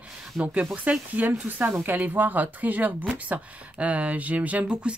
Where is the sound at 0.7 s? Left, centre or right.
Right.